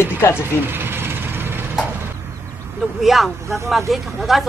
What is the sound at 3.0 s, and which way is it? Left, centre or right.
Speech, centre.